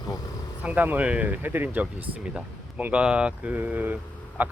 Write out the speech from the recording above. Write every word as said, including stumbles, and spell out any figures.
또 상담을 해드린 적이 있습니다. 뭔가 그.